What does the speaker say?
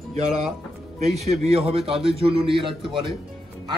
যারা 23-এ বিয়ে হবে তাদের জন্য নিয়ে রাখতে পারে।